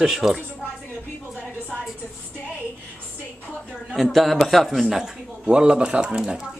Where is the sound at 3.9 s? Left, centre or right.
Centre.